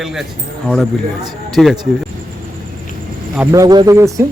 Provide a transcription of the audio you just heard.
হাওড়া বেলগাছি। ঠিক আছে। আপনারা কোথা থেকে এসেছেন?